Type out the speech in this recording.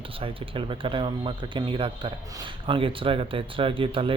ಸಾಹಿತ್ಯ ಕೇಳಬೇಕಾದ್ರೆ ಅವ್ನ ಮುಖಕ್ಕೆ ನೀರು ಹಾಕ್ತಾರೆ. ಅವ್ನಿಗೆ ಎಚ್ಚರ ಆಗುತ್ತೆ. ಎಚ್ಚರ ಆಗಿ ತಲೆ.